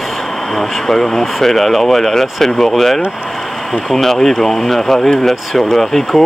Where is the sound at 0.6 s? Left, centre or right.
Centre.